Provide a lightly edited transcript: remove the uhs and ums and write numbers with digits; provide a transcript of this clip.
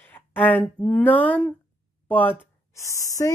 And none but